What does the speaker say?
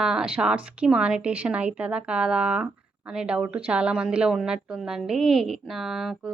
షార్ట్స్కి మానిటేషన్ అవుతుందా కాదా అనే డౌట్ చాలామందిలో ఉన్నట్టుందండి. నాకు.